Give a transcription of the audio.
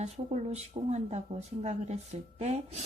소굴로 시공한다고 생각을 했을 때.